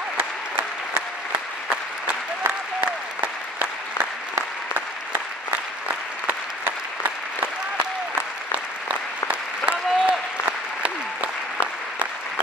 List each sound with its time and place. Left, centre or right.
2.0 s applause: right
7.0 s applause: right
9.3 s applause: right